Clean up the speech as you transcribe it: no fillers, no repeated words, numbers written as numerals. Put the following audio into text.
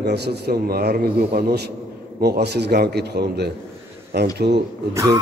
განსაცდელმა არ მიგვიყვანოს მოყვასის განკითხვამდე, ან თუ.